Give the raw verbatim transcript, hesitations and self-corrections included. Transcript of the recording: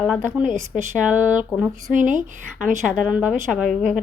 আলাদা কোনো স্পেশাল কোনো কিছুই নেই। আমি সাধারণভাবে স্বাভাবিকভাবে।